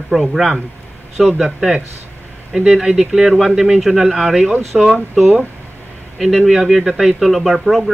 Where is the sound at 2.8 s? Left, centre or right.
Centre.